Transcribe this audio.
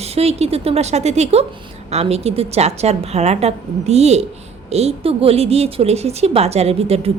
অবশ্যই কিন্তু তোমরা সাথে থেকো। আমি কিন্তু চাচার ভাড়াটা দিয়ে এই তো গলি দিয়ে চলে এসেছি বাজারের ভিতর।